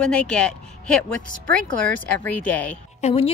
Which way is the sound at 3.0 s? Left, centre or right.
Centre.